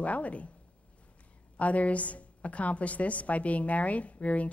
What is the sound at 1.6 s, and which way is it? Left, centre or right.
A woman's voice, left.